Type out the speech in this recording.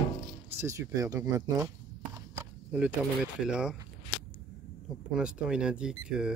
C'est super. Donc maintenant, le thermomètre est là. Donc pour l'instant, il indique.